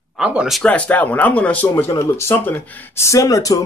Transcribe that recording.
I'm going to scratch that one. I'm going to assume it's going to look something similar to